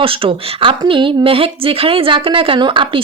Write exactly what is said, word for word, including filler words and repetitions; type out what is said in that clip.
কষ্ট। আপনি মেহেক যেখানেই যাক না কেন, আপনি।